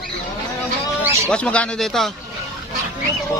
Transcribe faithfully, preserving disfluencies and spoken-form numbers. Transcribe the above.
Boss, magkano dito?